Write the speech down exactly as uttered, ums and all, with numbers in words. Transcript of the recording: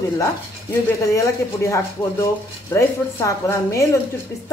ಇಲ್ಲ, ನೀವು ಬೇಕಾದರೆ ಏಲಕ್ಕಿ ಪುಡಿ ಹಾಕ್ಬೋದು, ಡ್ರೈ ಫ್ರೂಟ್ಸ್ ಹಾಕ್ಬೋದು. ನಾನು ಮೇಲೆ ಒಂಚೂರು ಪಿಸ್ತಾ.